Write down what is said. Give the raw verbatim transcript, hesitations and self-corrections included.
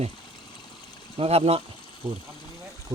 เนาะครับเนาะพูด